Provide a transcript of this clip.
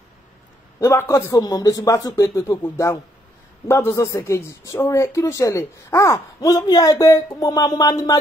Ló bá cut fóònù mọ́ mi létí, bá tún pé pé pé, kò dáhùn. Gbà tó sọ̀sẹ̀ kejì, ṣọ́rẹ́, kí ló ṣẹlẹ̀? Ah, mo sọ fún ìyá ẹ pé mo máa.